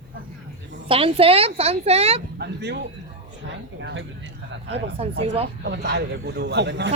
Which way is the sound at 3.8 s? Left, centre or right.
Right.